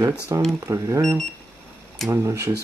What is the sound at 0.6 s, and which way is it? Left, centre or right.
Speech, right.